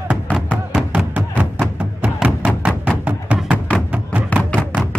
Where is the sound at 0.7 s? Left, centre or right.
Centre.